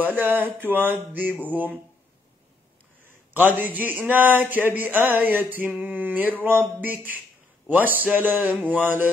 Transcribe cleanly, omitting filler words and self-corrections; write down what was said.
ولا تعذبهم. قد جئناك بآية من ربك والسلام على.